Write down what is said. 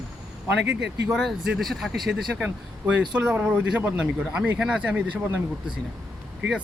অনেকে কি করে, যে দেশে থাকে সে দেশের কেন ওই চলে যাওয়ার পর ওই দেশে বদনামি করে। আমি এখানে আছি, আমি এই দেশে বদনামি করতেছি না, ঠিক আছে।